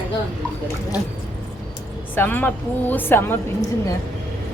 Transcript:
செம்ம பூ, செம்ம பிஞ்சுங்க.